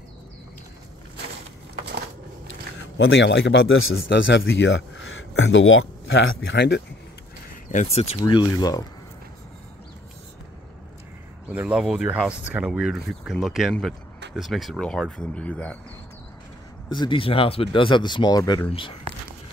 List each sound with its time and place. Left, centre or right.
3.0 s a man's voice: left
4.1 s speech: left
7.7 s speech: left
11.4 s speech: centre
16.9 s speech: centre